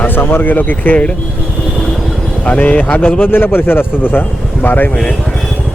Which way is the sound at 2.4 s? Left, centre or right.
Left.